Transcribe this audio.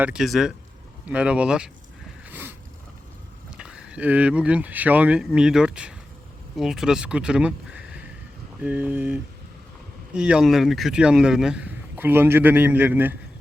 Herkese merhabalar. Bugün Xiaomi Mi 4 Ultra scooter'ımın iyi yanlarını, kötü yanlarını, kullanıcı deneyimlerini,